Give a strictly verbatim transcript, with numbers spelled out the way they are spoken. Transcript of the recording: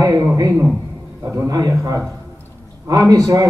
אלוהינו, אדוני אחד. עם ישראל.